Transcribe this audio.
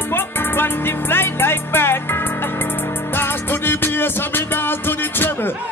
Up panty fly like bird. Dance to the bass and me dance to the treble.